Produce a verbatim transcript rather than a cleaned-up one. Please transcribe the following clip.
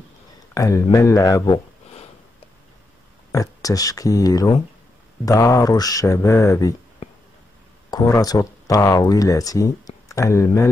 الملعب. التشكيل، دار الشباب. كرة الطاولة. الملعب.